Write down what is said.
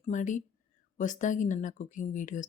ಮಾಡಿ. ಹೊಸದಾಗಿ ನನ್ನ ಕುಕ್ಕಿಂಗ್ ವೀಡಿಯೋಸ್.